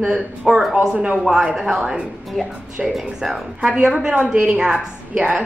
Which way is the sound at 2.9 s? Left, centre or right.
Centre.